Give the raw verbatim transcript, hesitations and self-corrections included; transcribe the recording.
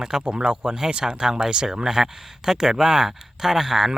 นะครับผมเราควรให้ทางใบเสริมนะฮะถ้าเกิดว่าธาตุอาหาร